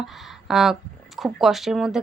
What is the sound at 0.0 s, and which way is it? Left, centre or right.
Speech, centre.